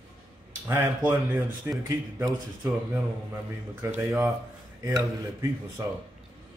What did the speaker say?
How important it is to still keep the dosage to a minimum, I mean, because they are elderly people, so.